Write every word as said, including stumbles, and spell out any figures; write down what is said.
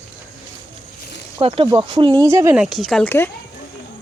কয়েকটা বকফুল নিয়ে যাবে নাকি কালকে?